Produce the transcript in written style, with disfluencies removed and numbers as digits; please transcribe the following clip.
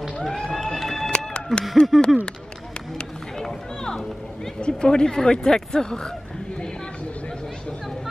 Die body protector.